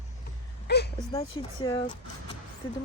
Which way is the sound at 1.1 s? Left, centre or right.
Centre.